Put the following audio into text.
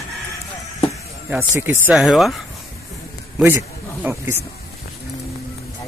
ইয়াত চিকিৎসা সেৱা বুজিছে। অঁ, কৃষ্ণ।